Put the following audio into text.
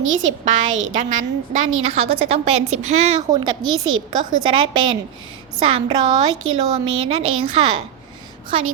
20 ไป ดังนั้นด้านนี้นะคะก็จะต้องเป็น 15 คูณกับ 20 ก็คือจะได้เป็น 300 กิโลเมตรนั่นเองค่ะ ข้อนี้